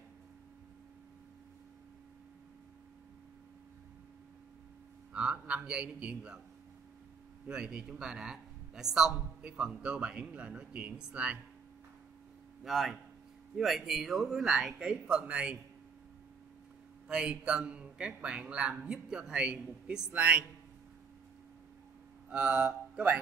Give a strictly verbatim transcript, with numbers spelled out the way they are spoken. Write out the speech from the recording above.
Đó, năm giây nó chuyển một lần. Như vậy thì chúng ta đã đã xong cái phần cơ bản là nó chuyển slide. Rồi, như vậy thì đối với lại cái phần này, thầy cần các bạn làm giúp cho thầy một cái slide. À, các bạn.